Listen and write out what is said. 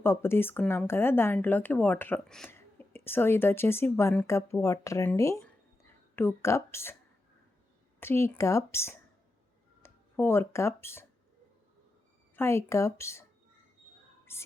పప్పు తీసుకున్నాం కదా, దాంట్లోకి వాటర్. సో ఇది వచ్చేసి 1 కప్ వాటర్ అండి, 2 cups, 3 cups, 4 cups, 5 cups.